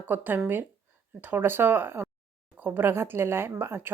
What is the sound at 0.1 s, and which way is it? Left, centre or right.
A woman's voice, right.